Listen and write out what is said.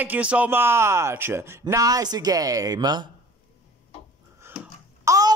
Thank you so much. Nice game.